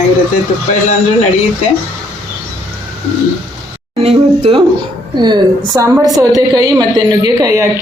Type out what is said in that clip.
ಆಗಿರುತ್ತೆ. ತುಪ್ಪ ಇಲ್ಲ ಅಂದರೂ ನಡೆಯುತ್ತೆ. ಇವತ್ತು ಸಾಂಬಾರು ಸೌತೆಕಾಯಿ ಮತ್ತು ನುಗ್ಗೆಕಾಯಿ ಹಾಕಿ.